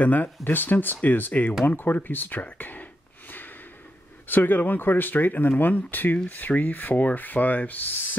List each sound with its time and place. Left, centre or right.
0.0 s rub: left
2.4 s a sound: left
4.3 s rub: left